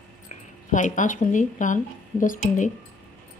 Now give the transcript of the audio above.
5 5 Bundi Lal, 10 Bundi.